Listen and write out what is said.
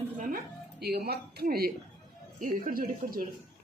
ఇక మొత్తం అయ్యి. ఇది ఇక్కడ చూడు, ఇక్కడ చూడు.